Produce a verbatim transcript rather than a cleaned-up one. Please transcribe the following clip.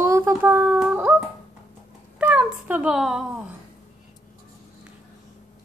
Roll the ball. Oh, bounce the ball.